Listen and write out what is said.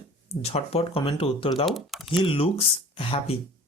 ঝটপট কমেন্টে উত্তর দাও। He looks happy.